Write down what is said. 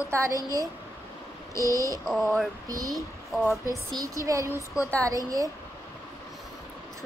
उतारेंगे ए और बी, और फिर सी की वैल्यूज़ को उतारेंगे।